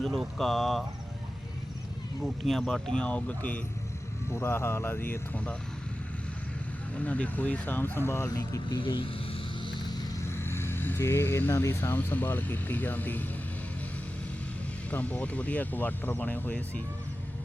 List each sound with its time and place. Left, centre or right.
0.0 s speech: centre
2.2 s speech: centre; by 3.6 s left
4.3 s speech: left
6.9 s speech: left
7.9 s speech: left
8.3 s speech: left
10.2 s speech: left
11.9 s speech: left
14.8 s speech: left